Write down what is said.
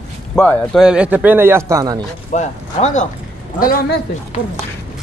Vaya, entonces este pene ya está, Nani. Vaya, Armando, dale más este, por favor.